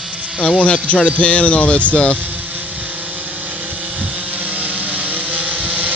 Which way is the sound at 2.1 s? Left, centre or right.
Right.